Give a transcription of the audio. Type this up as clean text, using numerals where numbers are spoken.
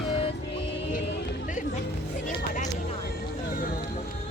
ลื่นไหม นี่ขอด้านนี้หน่อย